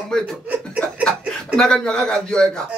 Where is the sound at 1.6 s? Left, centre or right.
Centre.